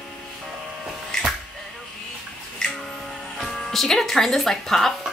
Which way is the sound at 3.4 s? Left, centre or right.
Centre.